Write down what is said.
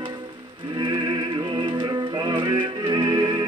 I Józef Stary.